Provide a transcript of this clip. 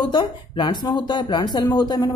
होता है, प्लांट्स में होता है, प्लांट सेल में होता है। मैंने।